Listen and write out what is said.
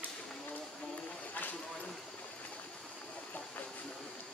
មកអាចខ្លួនអយហ្នឹង។